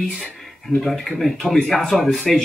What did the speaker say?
And the director came in, Tommy's outside the stage.